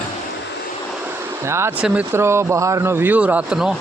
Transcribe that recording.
ને આ છે મિત્રો બહારનો વ્યૂ રાતનો.